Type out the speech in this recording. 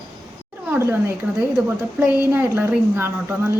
Model വന്നേക്കുന്നത് ഇതുപോലത്തെ plain ആയിട്ടുള്ള റിംഗ് ആണ് കേട്ടോ. നല്ല